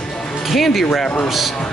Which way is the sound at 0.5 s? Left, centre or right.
Centre.